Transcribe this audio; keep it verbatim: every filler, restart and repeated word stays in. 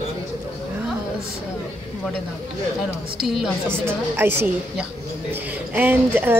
Uh, so what is that? I don't know, steel or something like that. I see. Yeah. And uh,